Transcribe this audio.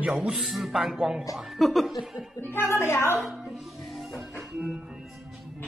游丝般光滑。你看到没有？